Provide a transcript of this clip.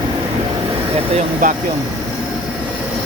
Ito yung vacuum.